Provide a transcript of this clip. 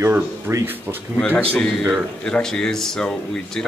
Your brief, but can we do something there? It actually is. So we did.